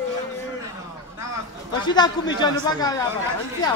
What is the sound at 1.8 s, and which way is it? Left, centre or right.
Speech, centre.